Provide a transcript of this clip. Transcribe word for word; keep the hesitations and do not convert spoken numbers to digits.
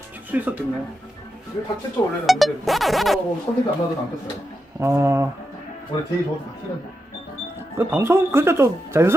켤 수 있었겠네. 이거 다 켰죠, 원래는. 근데 방송하고 선택이 안 맞아서 안 켰어요. 아, 원래 제일 좋아서 다 켜는데. 그 방송 그때 좀 자연스럽게.